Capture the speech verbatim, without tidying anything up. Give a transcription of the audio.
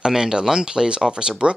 Amanda Lund plays Officer Brooks.